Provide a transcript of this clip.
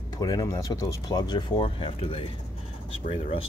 Put in them. That's what those plugs are for after they spray the rust.